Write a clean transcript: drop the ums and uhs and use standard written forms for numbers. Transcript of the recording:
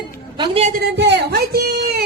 막내 아들한테 화이팅!